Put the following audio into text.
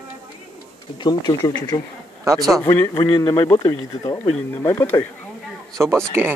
Čum, čum, čum, čum, čum. Na co? Oni nemají boty, vidíte to? Oni nemají boty. Jsou bosky.